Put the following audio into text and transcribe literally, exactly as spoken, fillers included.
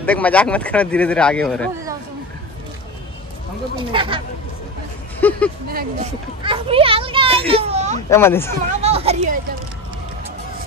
देख मजाक मत करो, धीरे धीरे आगे हो रहा है।